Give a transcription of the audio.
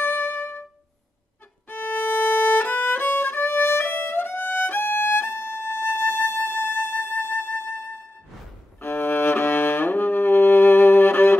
(no speech)